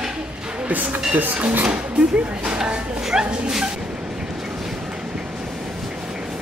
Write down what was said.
Bisque.